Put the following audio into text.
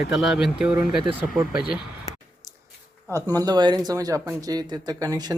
त्याला भिंतीवरून काहीतरी सपोर्ट पाहिजे. आतमधलं वायरिंगचं म्हणजे आपण जे तिथं कनेक्शन.